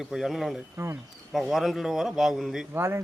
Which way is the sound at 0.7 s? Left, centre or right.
Right.